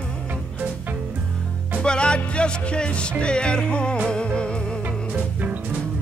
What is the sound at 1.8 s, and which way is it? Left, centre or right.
Music, centre.